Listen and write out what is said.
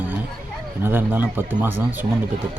என்னதான் இருந்தாலும் 10 மாதம் சுமந்து பெற்ற.